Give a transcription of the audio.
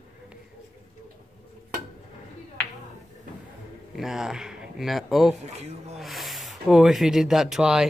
Nah, no. Oh. Oh, if you did that twice.